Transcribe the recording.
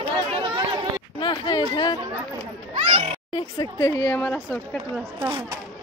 ना है इधर देख सकते हैं, ये हमारा शॉर्टकट रास्ता है।